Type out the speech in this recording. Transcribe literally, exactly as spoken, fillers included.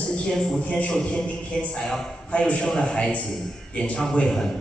是天福天寿天丁天财哦，他又生了孩子，演唱会很。